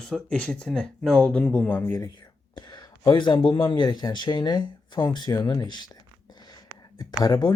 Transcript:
Eşitini ne olduğunu bulmam gerekiyor. O yüzden bulmam gereken şey ne? Fonksiyonun eşiti. Parabol.